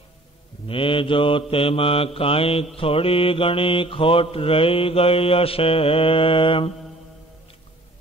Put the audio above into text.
ને જો તેમાં કાંઈ થોડી ઘણી ખોટ રહી ગઈ હશે.